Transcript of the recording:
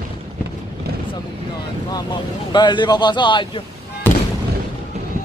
Sta combinando, mamma mia. Belli papà.